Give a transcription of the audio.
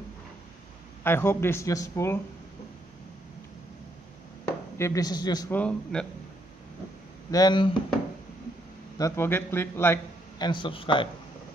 I hope this is useful. If this is useful, then don't forget click like and subscribe.